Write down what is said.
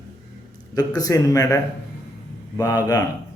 ഇതൊക്കെ സിനിമയുടെ ഭാഗമാണ്.